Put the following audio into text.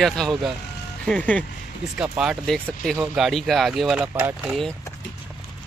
था होगा। इसका पार्ट देख सकते हो, गाड़ी का आगे वाला पार्ट है ये।